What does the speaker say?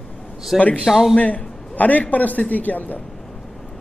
परीक्षाओं में, हर एक परिस्थिति के अंदर।